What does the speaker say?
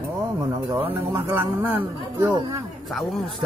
Oh, ngono aku soalnya nang omah kelangenan. Yo, sawung.